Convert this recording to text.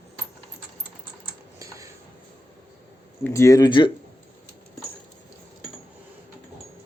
Diğer ucu.